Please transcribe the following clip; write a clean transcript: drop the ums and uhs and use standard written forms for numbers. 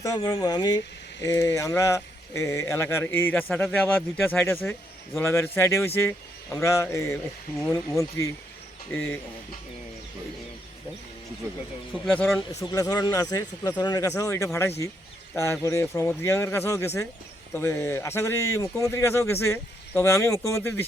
তো আমরা এলাকার এই রাস্তাটাতে আবার দুইটা সাইড আছে, জোলাবের সাইডে হয়েছে। আমরা মন্ত্রী শুক্লাচরণ আছে, শুক্লাচরণের কাছেও এটা ভাড়াইছি, তারপরে প্রমোদ রিয়াংয়ের কাছেও গেছে, তবে আশা করি মুখ্যমন্ত্রীর কাছেও গেছে। তবে আমি মুখ্যমন্ত্রীর।